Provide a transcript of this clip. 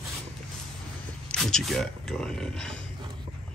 What you got? Go ahead.